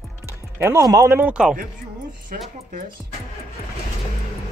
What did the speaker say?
É normal, né, Mano Cal? Dentro de uso, isso aí acontece.